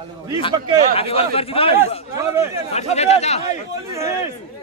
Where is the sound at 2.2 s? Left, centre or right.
Centre.